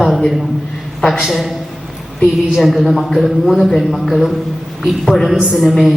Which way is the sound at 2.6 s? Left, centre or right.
Centre.